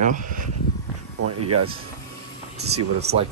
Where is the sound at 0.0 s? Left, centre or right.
Right.